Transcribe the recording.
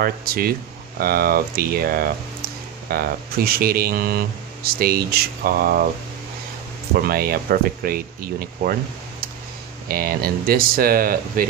Part 2 of the preshading stage for my perfect grade unicorn. And in this video,